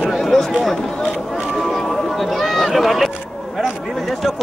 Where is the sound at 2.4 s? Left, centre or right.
Centre.